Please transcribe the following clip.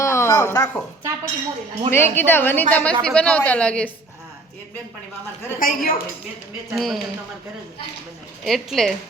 ખાઓ, ચાખો. મેં કીધા વનિતા માસી બનાવતા લાગીશ. હા, એક બેનપણી અમારા ઘરે ખાઈ ગયો? બે ચાર બર્તન તો અમારા ઘરે જ બનાવી. એટલે.